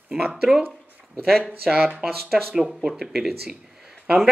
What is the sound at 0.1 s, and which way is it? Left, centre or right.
Speech, centre.